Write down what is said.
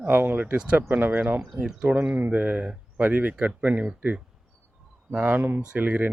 அவங்கள டிஸ்டர்ப் பண்ண வேணாம். இத்துடன் இந்த பதிவை கட் பண்ணிவிட்டு நானும் செல்கிறேன்.